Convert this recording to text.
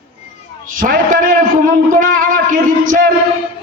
শয়তানের কুমন্ত্রণা আমাকে দিচ্ছেন।